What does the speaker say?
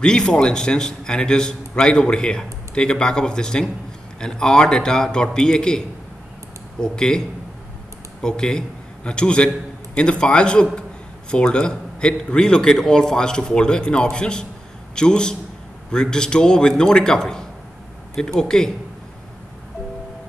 Refall instance, and it is right over here. Take a backup of this thing and rdata.bak. Okay, okay. Now choose it. In the files folder, hit relocate all files to folder. In options, choose restore with no recovery. Hit OK.